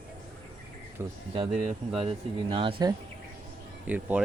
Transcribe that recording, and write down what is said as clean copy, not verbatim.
তো যাদের এরকম গাছ আছে, যদি না আসে এরপরে।